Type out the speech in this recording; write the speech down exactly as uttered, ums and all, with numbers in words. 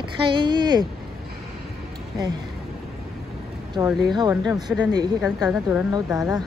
Khai hei trolley ho an rem fel anih hi, kan kalna tur an lo dal a.